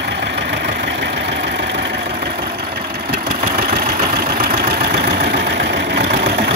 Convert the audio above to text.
(no speech)